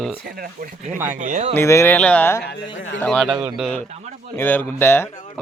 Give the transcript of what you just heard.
నీ దగ్గర ఏం లేవా? టమాటా గుడ్డు. నీ దగ్గర గుడ్డ?